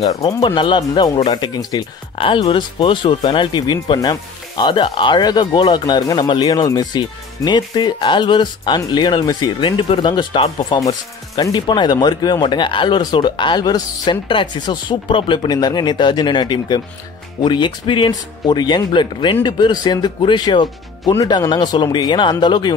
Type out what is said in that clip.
ரொம்ப நல்லா இருந்தது அவங்களோட attacking style. Alvarez first ஒரு பெனால்ட்டி வின் பண்ண அதை அழகாக கோல் ஆக்குனாருங்க நம்ம லியோனல் மெஸ்ஸி. நேற்று ஆல்வரஸ் அண்ட் லியோனல் மெஸ்ஸி ரெண்டு பேரும் தாங்க ஸ்டார் பர்ஃபார்மர்ஸ். கண்டிப்பாக நான் இதை மறுக்கவே மாட்டேங்க. ஆல்வரஸ் சென்ட்ராக்சிஸை சூப்பராக ப்ளே பண்ணியிருந்தாருங்க நேற்று அர்ஜென்டினா டீமுக்கு. ஒரு எக்ஸ்பீரியன்ஸ், ஒரு யங் பிளட் ரெண்டு பேரும் சேர்ந்து குரேஷியாவை கொன்னுட்டாங்க தாங்க சொல்ல முடியும். ஏன்னா அந்த அளவுக்கு.